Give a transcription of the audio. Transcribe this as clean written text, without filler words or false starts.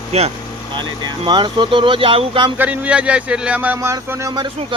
ક્યાં? કાલે ત્યાં. માણસો તો રોજ આવું કામ કરીને વ્યા જાય છે, એટલે અમારા માણસોને અમારે શું?